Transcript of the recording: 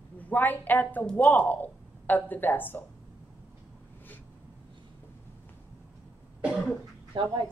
Right at the wall of the vessel. Now, why?